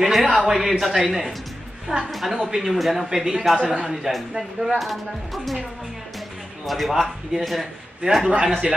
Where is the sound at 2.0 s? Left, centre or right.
Centre.